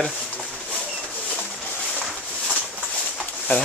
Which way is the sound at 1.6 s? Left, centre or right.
Left.